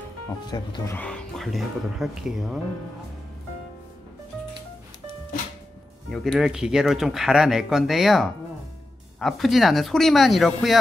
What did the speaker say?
없애보도록 관리해보도록 할게요. 여기를 기계로 좀 갈아낼 건데요. 아프진 않은 소리만 이렇고요.